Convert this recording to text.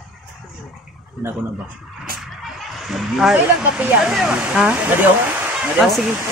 Nako na ba? Ay. Ilang kapiya? Ha? Nadiyaw? Ah, sige.